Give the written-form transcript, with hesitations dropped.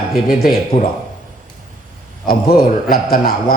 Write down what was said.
สิไปเทศน์พุ้นดอก อำเภอรัตนว